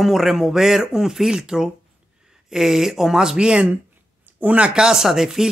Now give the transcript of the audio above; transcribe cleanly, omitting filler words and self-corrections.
Cómo remover un filtro, o más bien una casa de filtro.